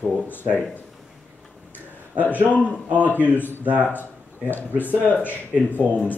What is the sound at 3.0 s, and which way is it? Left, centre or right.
Speech, left.